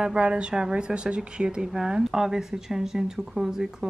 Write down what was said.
Bridal shower. It was such a cute event. Obviously changed into cozy clothes.